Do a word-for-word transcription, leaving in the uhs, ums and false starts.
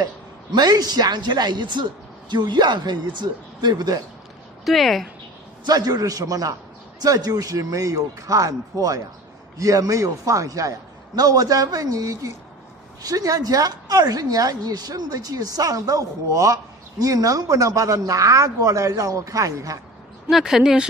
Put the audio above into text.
每想起来一次就怨恨一次，对不对？对。这就是什么呢？这就是没有看破呀，也没有放下呀。那我再问你一句：十年前、二十年，你生得气、上得火，你能不能把它拿过来让我看一看？那肯定是。